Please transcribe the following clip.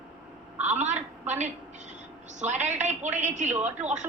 আমার মানে স্পাইরালটাই পড়ে গেছিল, একটু।